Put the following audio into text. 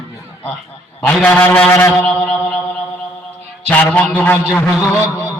ভাইরা আমার বাবারা, চার বন্ধু বলছে, হুজুর।